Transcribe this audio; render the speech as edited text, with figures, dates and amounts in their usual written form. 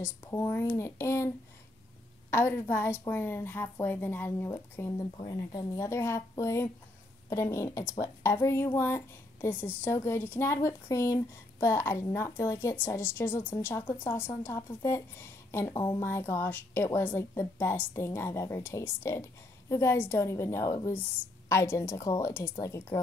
Just pouring it in. I would advise pouring it in halfway, then adding your whipped cream, then pouring it in the other halfway. But I mean, it's whatever you want. This is so good. You can add whipped cream, but I did not feel like it, so I just drizzled some chocolate sauce on top of it. And oh my gosh, it was like the best thing I've ever tasted. You guys don't even know. It was identical. It tasted like a girl.